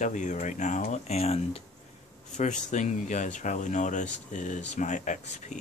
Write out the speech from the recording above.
right now, and first thing you guys probably noticed is my XP.